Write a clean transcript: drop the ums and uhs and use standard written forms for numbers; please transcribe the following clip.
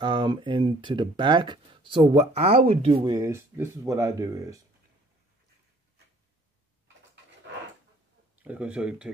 into the back. So what I would do is, this is what I do is, I'm going to show you, take.